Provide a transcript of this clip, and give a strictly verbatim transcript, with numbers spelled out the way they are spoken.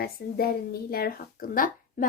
Dərinlikləri haqqında.